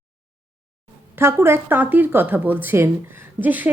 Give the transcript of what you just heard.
ঠাকুর এক তাঁতির কথা বলছেন যে সে